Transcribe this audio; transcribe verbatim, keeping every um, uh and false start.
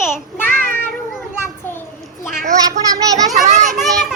দারুণ লাগছে। তো এখন আমরা এবার সবাই মিলে।